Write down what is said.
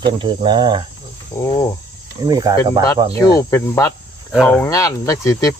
เขียนถูกนะ โอ้ มีกากบาท เป็นบัตร พร้อมเนี่ย คิวเป็นบัตร เออ เข้างานจังซี่ติ